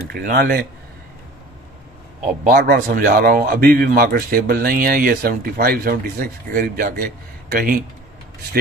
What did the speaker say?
Entry ना लें। और बार बार समझा रहा हूँ, अभी भी मार्केट स्टेबल नहीं है। ये 75 76 के करीब जाके कहीं।